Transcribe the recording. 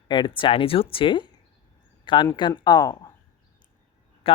এর চাইনিজ হচ্ছে কানকান আ।